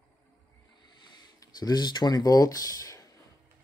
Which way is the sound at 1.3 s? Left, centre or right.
Left.